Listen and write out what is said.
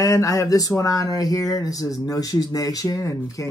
And I have this one on right here, and this is No Shoes Nation, and came